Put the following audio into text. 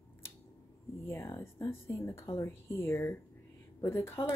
Yeah, it's not saying the color here, but the color.